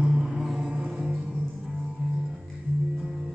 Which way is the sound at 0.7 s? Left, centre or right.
Right.